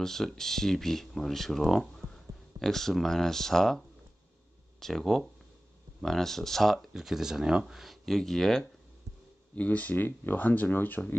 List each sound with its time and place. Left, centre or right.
0.0 s speech: centre
9.6 s speech: centre